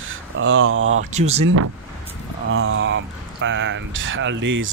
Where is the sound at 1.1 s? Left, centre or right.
Centre.